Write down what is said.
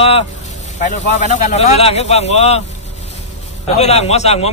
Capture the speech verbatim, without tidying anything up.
ไปรถพอไปน้ำกันรถ เจ้าสิล้างเฮ็ดฟังบ่ เคยล้างหมอสร้างหมอ